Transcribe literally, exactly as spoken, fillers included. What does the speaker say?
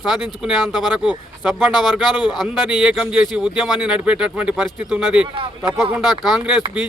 సాధించుకునేంత వరకు సబ్బండ వర్గాలు అందరినీ ఏకం చేసి ఉద్యమాన్ని నడిపేటటువంటి పరిస్థితి ఉన్నది. తప్పకుండా కాంగ్రెస్ బీ.